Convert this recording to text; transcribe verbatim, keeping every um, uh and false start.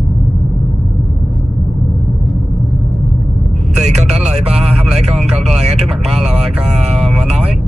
Thì con trả lời ba, không lẽ con, con trả lời ngay trước mặt ba là ba, ba nói.